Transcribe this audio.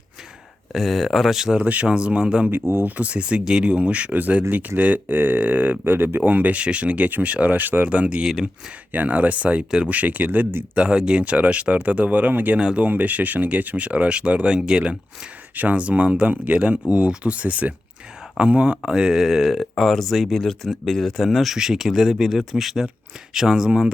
Araçlarda şanzımandan bir uğultu sesi geliyormuş. Özellikle böyle bir 15 yaşını geçmiş araçlardan diyelim. Yani araç sahipleri bu şekilde. Daha genç araçlarda da var ama genelde 15 yaşını geçmiş araçlardan gelen şanzımandan gelen uğultu sesi. Ama arızayı belirtenler şu şekilde de belirtmişler. Şanzımanda